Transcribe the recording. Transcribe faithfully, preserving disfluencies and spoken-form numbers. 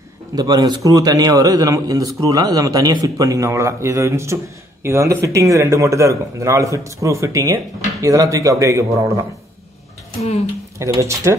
இந்த பாருங்கள், ஸ்க்ரூ தனியாக வரும். இது நம்ம இந்த ஸ்க்ரூலாம் இதை நம்ம தனியாக ஃபிட் பண்ணிக்கணும், அவ்வளோதான். இது இன்ஸ்ட்ரூ இது வந்து ஃபிட்டிங் ரெண்டு மட்டும் தான் இருக்கும். இந்த நாலு fit screw fitting இதெல்லாம் தூக்கி அப்படியே வைக்க போகிறோம், அவ்வளோதான். இதை வச்சுட்டு.